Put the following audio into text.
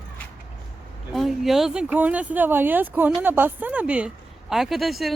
Ay, Yağız'ın kornası da var. Yağız, kornana bassana bir. Arkadaşların.